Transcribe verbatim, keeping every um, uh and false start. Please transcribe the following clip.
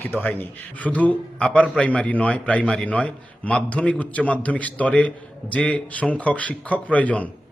হয়নি। শুধু upper primary নয়, প্রাইমারি নয়, মাধ্যমিক, উচ্চ মাধ্যমিক স্তরে যে সংখ্যক শিক্ষক প্রয়োজন।